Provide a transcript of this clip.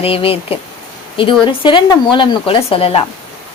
நிறையவே இருக்கு. இது ஒரு சிறந்த மூலம்னு கூட சொல்லலாம்.